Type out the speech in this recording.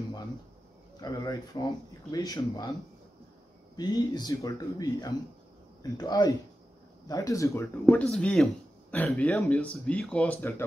1, I will write from equation 1, P is equal to Vm into I. That is equal to, what is Vm? Vm is V cos delta.